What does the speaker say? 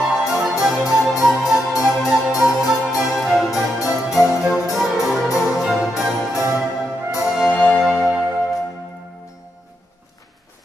(no speech)